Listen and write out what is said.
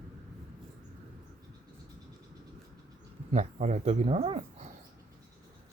น่ะ เอาแล้วตัวพี่น้อง